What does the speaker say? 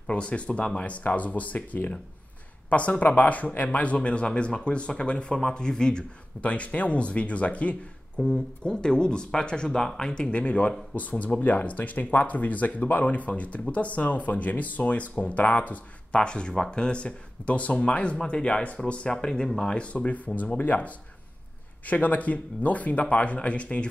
Para você estudar mais caso você queira. Passando para baixo é mais ou menos a mesma coisa, só que agora em formato de vídeo. Então a gente tem alguns vídeos aqui com conteúdos para te ajudar a entender melhor os fundos imobiliários. Então a gente tem 4 vídeos aqui do Baroni falando de tributação, falando de emissões, contratos, taxas de vacância. Então são mais materiais para você aprender mais sobre fundos imobiliários. Chegando aqui no fim da página, a gente tem de